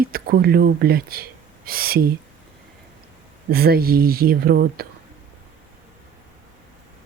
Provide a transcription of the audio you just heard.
Квітку люблять всі за її вроду.